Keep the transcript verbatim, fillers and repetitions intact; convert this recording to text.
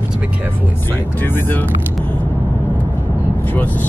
To be careful with Do, do with the. Do you want to